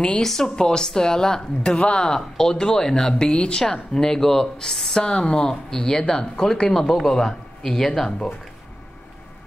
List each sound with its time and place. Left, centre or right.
0.2 s a woman's voice: centre